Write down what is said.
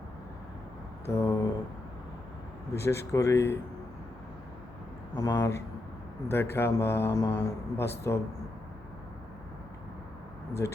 তো বিশেষ করে আমার দেখা বা আমার বাস্তব যেটা।